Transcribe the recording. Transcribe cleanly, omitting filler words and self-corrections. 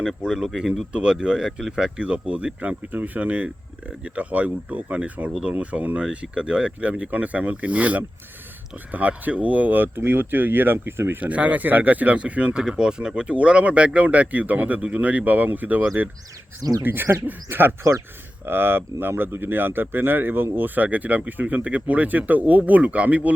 পড়ে লোকে হিন্দুত্ববাদী হয়। Actually fact is opposite. Ramakrishna মিশনে যেটা হয় উল্টো, ওখানে সর্বধর্ম সমন্বয়ের শিক্ষা দেওয়া হয়। অ্যাকচুয়ালি আমি যেখানে স্যামুয়েলকে নিয়ে এলাম, ওর সাথে হাঁটছে ও, তুমি হচ্ছে ইয়ে রামকৃষ্ণ মিশনে, সারগাছি রামকৃষ্ণ মিশন থেকে পড়াশোনা করছে। ওরার আমার ব্যাকগ্রাউন্ড একই, আমাদের দুজনেরই বাবা মুর্শিদাবাদের স্কুল টিচার, তারপর আমরা দুজনেই আন্টারপ্রেনার, এবং ও সারগাছি রামকৃষ্ণ মিশন থেকে পড়েছে। তো ও বলুক, আমি।